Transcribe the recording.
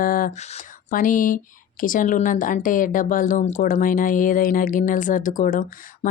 పని కిచెన్లో ఉన్నంత అంటే డబ్బాలు తోముకోవడం అయినా ఏదైనా గిన్నెలు సర్దుకోవడం.